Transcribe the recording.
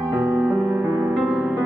(no speech)